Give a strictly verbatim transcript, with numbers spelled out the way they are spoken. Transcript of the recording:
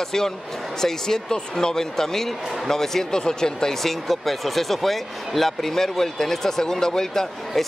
seiscientos noventa mil novecientos ochenta y cinco pesos. Eso fue la primera vuelta. En esta segunda vuelta es